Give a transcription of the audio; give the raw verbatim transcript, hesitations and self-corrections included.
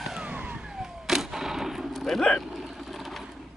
Same, same.